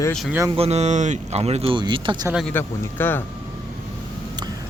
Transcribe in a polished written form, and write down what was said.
제일 중요한 거는 아무래도 위탁 차량이다 보니까.